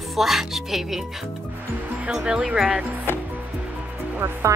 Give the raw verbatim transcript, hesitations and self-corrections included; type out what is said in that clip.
Flash, baby. Hillbilly Reds. We're finally.